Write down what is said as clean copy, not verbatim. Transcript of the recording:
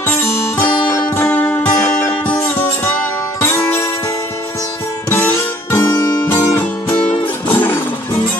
(no speech)